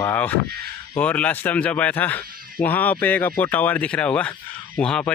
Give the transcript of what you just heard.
वाह। और last time जब आया था वहाँ पे एक आपको टावर दिख रहा होगा, वहाँ पर।